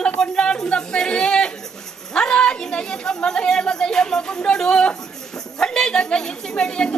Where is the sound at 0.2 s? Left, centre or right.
Centre.